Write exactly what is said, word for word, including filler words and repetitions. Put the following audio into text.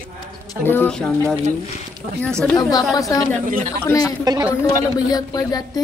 बहुत ही शानदार व्यू। यहाँ सभी अब वापस हम अपने ऑटो वाले भैया के पास जाते हैं।